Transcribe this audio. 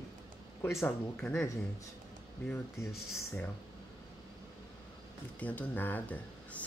Coisa louca, né, gente? Meu Deus do céu. Não entendo nada.